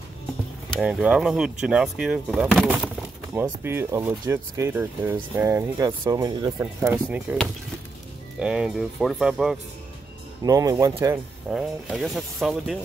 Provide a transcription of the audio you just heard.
And dude, I don't know who Janowski is, but that fool must be a legit skater, because, man, he got so many different kind of sneakers. And dude, 45 bucks. Normally 110. All right, I guess that's a solid deal.